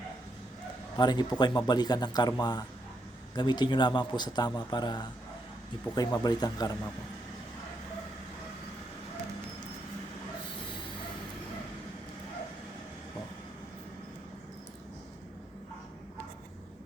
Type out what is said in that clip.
Para hindi po kayo mabalikan ng karma. Gamitin nyo lamang po sa tama para hindi po kayo mabalikan ng karma po. Po.